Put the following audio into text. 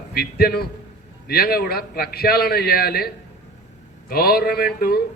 విద్యను నిజంగా కూడా ప్రక్షాళన చేయాలి. గవర్నమెంటు.